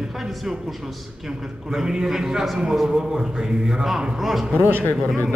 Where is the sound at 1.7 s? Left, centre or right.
Centre.